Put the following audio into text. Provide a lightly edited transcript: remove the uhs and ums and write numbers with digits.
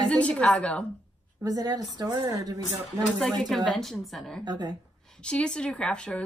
It was in Chicago. Was it at a store or did we go? No, it was like a convention center. Okay. She used to do craft shows.